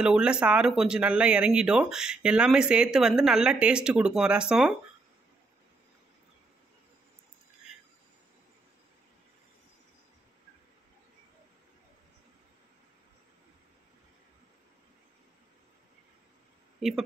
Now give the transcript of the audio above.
அதில் உள்ள சாறு கொஞ்சம் நல்லா இறங்கிடும். எல்லாமே சேர்த்து வந்து நல்லா டேஸ்ட்டு கொடுக்கும் ரசம். இப்போ.